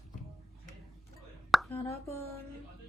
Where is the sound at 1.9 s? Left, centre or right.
Centre.